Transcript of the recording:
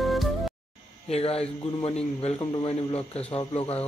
Hey guys, good morning, welcome to my new blog. कैसे हो आप लोग?